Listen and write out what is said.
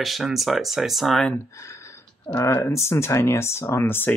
Like, say, sine instantaneous on the c.